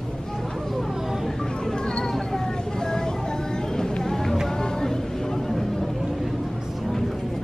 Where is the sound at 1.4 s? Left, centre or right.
Centre.